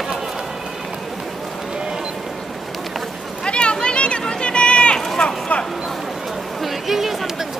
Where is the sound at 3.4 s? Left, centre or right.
Left.